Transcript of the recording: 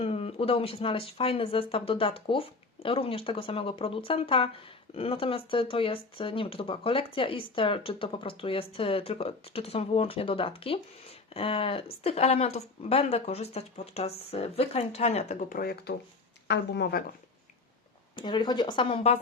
Udało mi się znaleźć fajny zestaw dodatków, również tego samego producenta. Natomiast to jest, nie wiem, czy to była kolekcja Easter, czy to po prostu jest tylko, czy to są wyłącznie dodatki. Z tych elementów będę korzystać podczas wykańczania tego projektu albumowego. Jeżeli chodzi o samą bazę,